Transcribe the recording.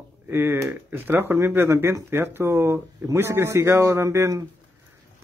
El trabajo del mimbre también es harto, es muy sacrificado también.